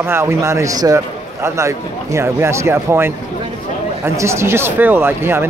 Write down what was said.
Somehow we managed to, I don't know, you know, we managed to get a point, and you just feel like, you know, I mean,